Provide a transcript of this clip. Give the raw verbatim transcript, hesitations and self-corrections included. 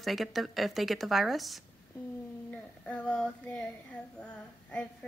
If they get the if they get the virus? No, uh, well, if they have, uh, I've heard.